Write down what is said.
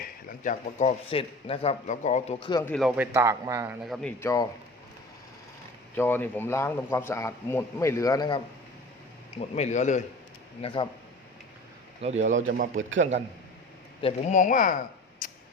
หลังจากประกอบเสร็จนะครับ เราก็เอาตัวเครื่องที่เราไปตากมานะครับ นี่จอนี่ผมล้างทำความสะอาดหมดไม่เหลือนะครับ หมดไม่เหลือเลยนะครับ แล้วเดี๋ยวเราจะมาเปิดเครื่องกัน แต่ผมมองว่า